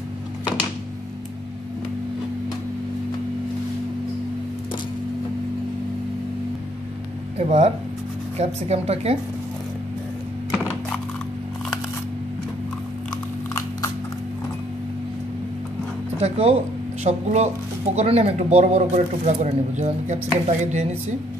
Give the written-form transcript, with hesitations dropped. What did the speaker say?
এবার ক্যাপসিকামটাকে এটাকেও সবগুলো উপকরণই আমি একটু বড় বড় করে টুকরা করে নেব। যে আমি ক্যাপসিকামটা আগে ধুয়ে নিচ্ছি।